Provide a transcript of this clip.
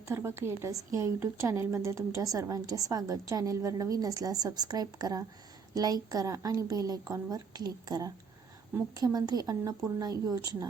Atharva creators या YouTube चॅनेलमध्ये तुमच्या सर्वांचे स्वागत. चॅनेलवर नवीन असल्यास सबस्क्राईब करा, लाईक करा आणि बेल आयकॉनवर क्लिक करा. मुख्यमंत्री अन्नपूर्णा योजना.